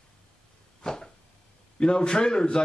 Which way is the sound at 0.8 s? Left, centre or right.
Centre.